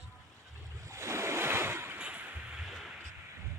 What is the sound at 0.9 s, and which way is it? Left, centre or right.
Waves, right.